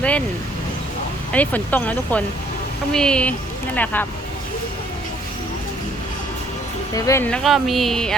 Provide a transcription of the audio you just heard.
เว่น อันนี้ฝนตกนะทุกคน ก็มีนั่นแหละครับ เซเว่นแล้วก็มี